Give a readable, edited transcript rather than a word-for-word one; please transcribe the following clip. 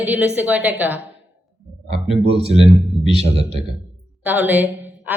Deal হয়েছে কয় টাকা? আপনি বলছিলেন 20,000 টাকা। তাহলে?